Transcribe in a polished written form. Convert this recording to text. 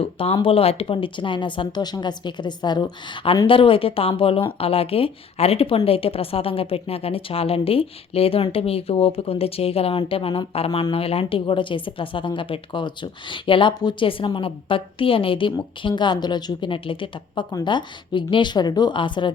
తాంబూలం అరటిపండు ఇచ్చిన ఆయన సంతోషంగా స్వీకరిస్తారు. అందరూ అయితే తాంబూలం అలాగే అరటిపండు అయితే ప్రసాదంగా పెట్టినా కానీ చాలండి. లేదు అంటే మీకు ఓపిక ఉంది చేయగలమంటే మనం పరమాన్నం ఇలాంటివి కూడా చేసి ప్రసాదంగా పెట్టుకోవచ్చు. ఎలా పూజ చేసినా మన భక్తి అనేది ముఖ్యంగా అందులో చూపినట్లయితే తప్పకుండా విఘ్నేశ్వరుడు ఆశీర్వదిస్తారు.